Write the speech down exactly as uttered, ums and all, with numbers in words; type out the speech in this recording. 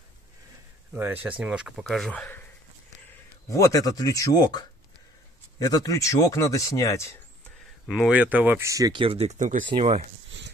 Давай я сейчас немножко покажу. Вот этот лючок. Этот лючок надо снять. Ну это вообще кирдык. Ну-ка снимай.